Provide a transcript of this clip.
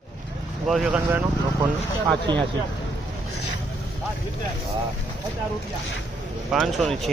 ભાવ છે કાનભાઈનો લોખંડનો? 586. 500.